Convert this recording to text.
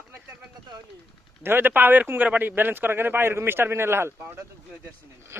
ধরে দে, পা এরকম করে পাটি ব্যালেন্স করার কেন পা এরকম মিস্টার বিনের লাল। পাউডার তো ঘুরে যাচ্ছি না।